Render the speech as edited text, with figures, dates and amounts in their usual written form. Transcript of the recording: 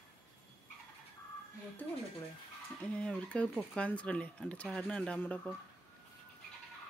അവർക്കത് പൊക്കാൻ സുഖല്ലേ? എന്റെ ചാടിന് കണ്ട നമ്മുടെ ഒപ്പം.